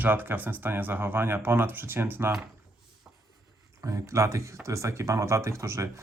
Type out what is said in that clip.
Rzadka w tym stanie zachowania, ponadprzeciętna. Dla tych, to jest taki banknot dla tych, którzy